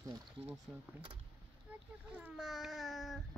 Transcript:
بابا، صبر کن.